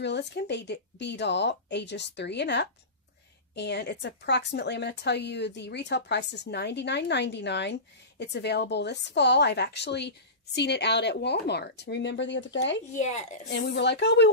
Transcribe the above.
Real as Can Be doll, ages 3 and up. And it's approximately, I'm going to tell you the retail price is $99.99. It's available this fall. I've actually seen it out at Walmart. Remember the other day? Yes. And we were like, oh, we